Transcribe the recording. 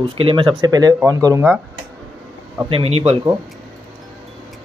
उसके लिए मैं सबसे पहले ऑन करूँगा अपने मिनी पल को।